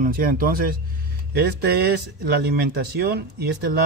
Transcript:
Entonces, este es la alimentación y este